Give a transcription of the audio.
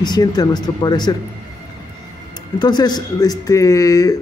A nuestro parecer. Entonces,